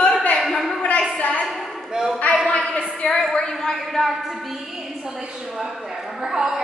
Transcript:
Motivate. Remember what I said? No. I want you to stare at where you want your dog to be until they show up there. Remember how